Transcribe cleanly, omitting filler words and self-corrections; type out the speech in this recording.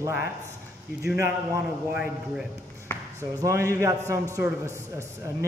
Lats. You do not want a wide grip. So as long as you've got some sort of a